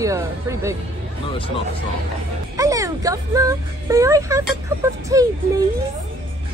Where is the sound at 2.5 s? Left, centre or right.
Centre.